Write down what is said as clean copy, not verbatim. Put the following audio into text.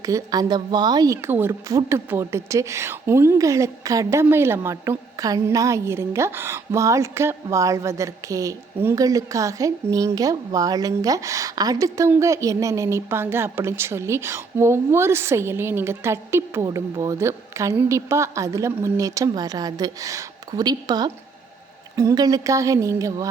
அந்த வாய்க்கு ஒரு பூட்டு போட்டுட்டு உங்களை கடமையில் மட்டும் கண்ணாக இருங்க. வாழ்க்கை வாழ்வதற்கே உங்களுக்காக நீங்கள் வாழுங்க. அடுத்தவங்க என்ன நினைப்பாங்க அப்படின்னு சொல்லி ஒவ்வொரு செயலையும் நீங்கள் தட்டி போடும்போது கண்டிப்பாக அதில் முன்னேற்றம் வராது. குறிப்பாக உங்களுக்காக நீங்கள்.